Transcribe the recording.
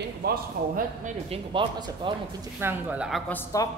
Của Bosch, hầu hết máy rửa chén của Bosch nó sẽ có một cái chức năng gọi là Aquastop.